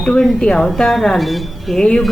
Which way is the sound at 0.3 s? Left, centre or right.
Centre.